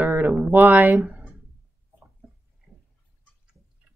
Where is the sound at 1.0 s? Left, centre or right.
Right.